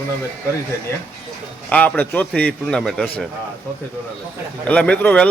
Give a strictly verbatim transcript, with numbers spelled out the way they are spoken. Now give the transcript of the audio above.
Tournament કરી છે ત્યાં. આ આપણે ચોથી ટુર્નામેન્ટ હશે. હા, ચોથી ટુર્નામેન્ટ. એટલે મિત્રો, વહેલા.